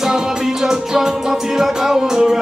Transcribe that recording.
Time I beat the drum, I feel like I wanna.